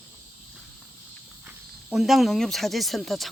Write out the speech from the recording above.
온당 농협 자재센터.